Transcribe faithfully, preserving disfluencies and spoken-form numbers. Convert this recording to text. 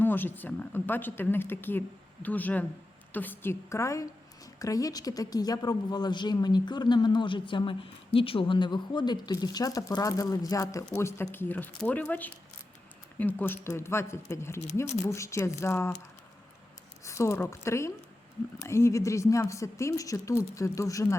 Ножицями. От бачите, в них такі дуже товсті краї, краєчки такі. Я пробувала вже і манікюрними ножицями, нічого не виходить, то дівчата порадили взяти ось такий розпорювач. Він коштує двадцять п'ять гривнів, був ще за сорок три і відрізнявся тим, що тут довжина